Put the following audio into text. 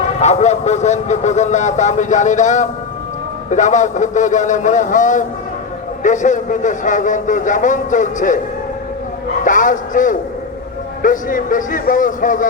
আপনারা বোঝেন কি বোঝেন না তা আমি জানি না, কিন্তু আমার ক্ষুদ্র জ্ঞানে মনে হয় দেশের বিরুদ্ধে ষড়যন্ত্র যেমন চলছে তার চেয়েও বেশি বেশি বড় ষড়যন্ত্র।